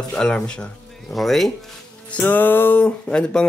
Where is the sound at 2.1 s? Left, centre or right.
Left.